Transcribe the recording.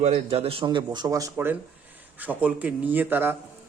পরিবারের যাদের সঙ্গে বসবাস করেন সকলকে নিয়ে তারা।